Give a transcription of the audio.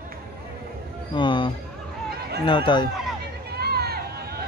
ও, নাও তাই।